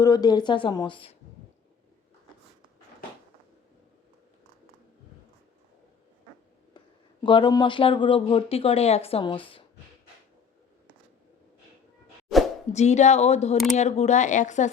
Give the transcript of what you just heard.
গুঁড়ো 1.5 চা চামচ। গরম মশলার গুঁড়ো ভর্তি করে 1 চামচ। জিরা ও ধনিয়ার গুঁড়া 1 চা।